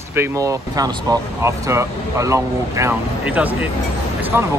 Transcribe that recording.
To be more. We found a spot after a long walk down. It's kind of a